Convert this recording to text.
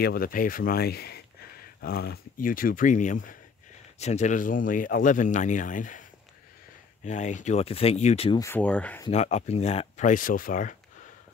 Able to pay for my YouTube Premium, since it is only $11.99. And I do like to thank YouTube for not upping that price so far.